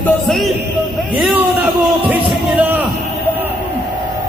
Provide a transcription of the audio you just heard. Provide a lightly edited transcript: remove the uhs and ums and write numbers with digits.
것을 예언하고 계십니다.